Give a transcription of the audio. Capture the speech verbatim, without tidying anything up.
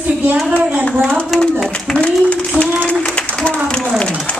Together and welcome the three ten Wobblers.